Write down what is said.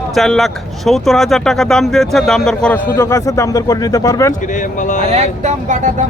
4,70,000 টাকা দাম দিয়েছে। দাম দর করার সুযোগ আছে, দাম দর করে নিতে পারবেন। আর একদম বাটা দাম।